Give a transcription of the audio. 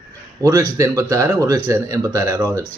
1,86,000, 1,86,000 ரூபா வந்துடுச்சு.